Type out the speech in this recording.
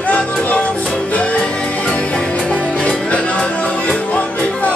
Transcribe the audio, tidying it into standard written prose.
Another lonesome day, and I know you won't be far.